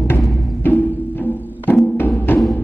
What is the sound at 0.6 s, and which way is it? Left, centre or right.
Music, left.